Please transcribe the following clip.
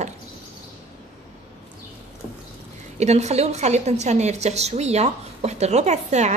إذا نخليو الخليط نتاعنا يرتاح شوية واحد الربع ساعة.